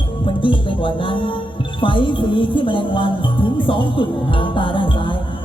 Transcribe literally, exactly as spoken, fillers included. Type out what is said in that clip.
มันยิ่งไปกว่านั้น ไฟฝีขี้แมลงวันถึงสองจุดหางตาด้านซ้าย